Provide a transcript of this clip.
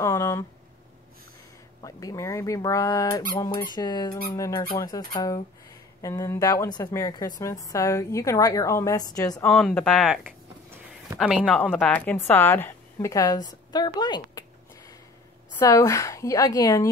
On them. Like, be merry, be bright, warm wishes, and then there's one that says ho, and then that one says Merry Christmas. So you can write your own messages on the back. I mean, not on the back, inside, because they're blank. So again,